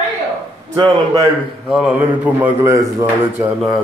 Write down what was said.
Tell them, baby. Hold on, let me put my glasses on, let y'all know how.